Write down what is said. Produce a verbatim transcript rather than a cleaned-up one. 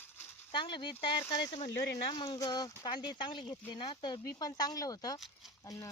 चांगलं बी तयार करायचं म्हणलं रे ना, मग कांदे चांगले घेतले ना तर बी पण चांगलं होतं आणि.